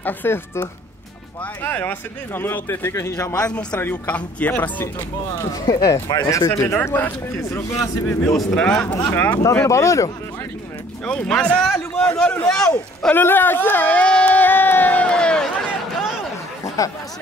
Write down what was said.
Acertou. Ah, é uma CB1000. Não é o TT que a gente jamais mostraria o carro que é pra ser. É, mas essa é a melhor tática que existe. Mostrar o carro. Tá ouvindo barulho? É o Márcio. Caralho, mano, olha o Léo! Olha o Léo aqui, aê!